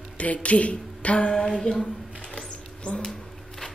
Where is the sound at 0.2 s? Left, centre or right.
Left.